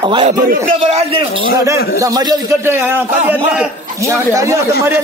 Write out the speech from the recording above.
மரியாதை கேட்டு. மரியாதை.